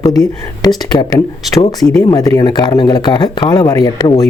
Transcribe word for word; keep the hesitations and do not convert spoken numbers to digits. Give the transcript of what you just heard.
தற்போதைய test captain Stokes இதே மாதிரியான காரணங்களுக்காக காலவரையற்ற ஓய்வு.